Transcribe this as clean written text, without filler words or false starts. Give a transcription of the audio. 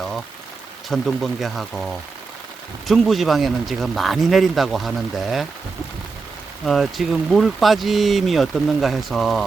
천둥번개하고 중부지방에는 지금 많이 내린다고 하는데 지금 물 빠짐이 어떻는가 해서.